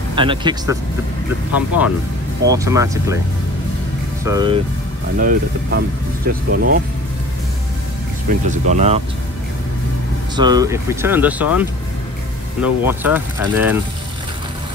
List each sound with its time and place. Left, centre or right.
0.1 s speech: centre
2.4 s speech: centre
4.2 s speech: centre
5.2 s speech: right
8.3 s speech: right
10.3 s speech: centre
12.6 s speech: centre